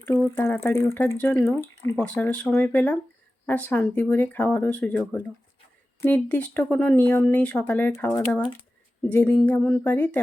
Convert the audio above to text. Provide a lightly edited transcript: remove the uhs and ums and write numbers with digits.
একটু তাড়াতাড়ি ওঠার জন্য বসারও সময় পেলাম আর শান্তি ভরে খাওয়ারও সুযোগ হলো। নির্দিষ্ট কোনো নিয়ম নেই সকালের খাওয়া দাওয়া, যেদিন যেমন পারি।